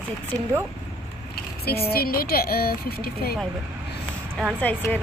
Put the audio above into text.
6 into 6 into 55. 5 അതാണ് size.